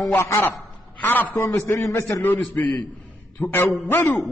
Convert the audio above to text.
Waa xaraf, xarafkoo masderiyun masder loo nisbeeyey. Tu'awalu.